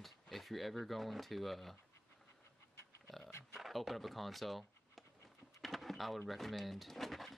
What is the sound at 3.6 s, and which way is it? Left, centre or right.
Speech, centre.